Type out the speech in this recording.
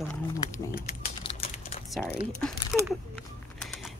Go home with me. Sorry.